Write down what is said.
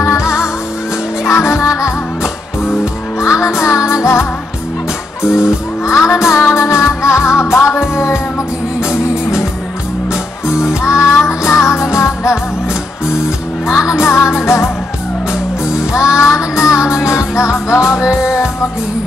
Na na na na na na na na na na na na na Bobby McGee. Na na na na na na na na na na na na na na Bobby McGee.